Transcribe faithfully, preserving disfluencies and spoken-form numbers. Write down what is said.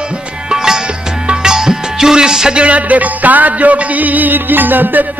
चूरी सजना दे का जोगी जिन्हां दे।